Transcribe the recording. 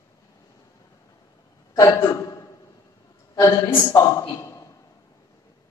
Kaddu. Kaddu means pumpkin.